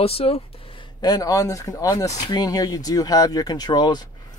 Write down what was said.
Also, and on the screen here, you do have your controls.